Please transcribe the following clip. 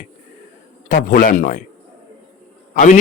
তা ভোলার নয়। আমি।